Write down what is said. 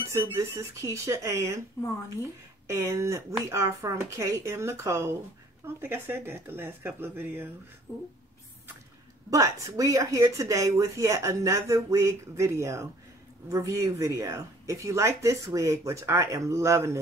YouTube. This is Keisha and Monnie, and we are from KM Nicole. I don't think I said that the last couple of videos. Oops. But we are here today with yet another wig video, review video. If you like this wig, which I am loving.